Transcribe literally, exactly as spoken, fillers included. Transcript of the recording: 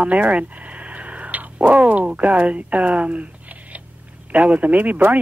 there, and whoa, God, um, that was a maybe Bernie.